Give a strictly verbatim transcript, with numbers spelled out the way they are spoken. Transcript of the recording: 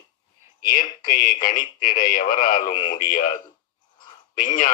இயற்கையை கணித்திட எவராலும் முடியாது. விஞ்ஞான.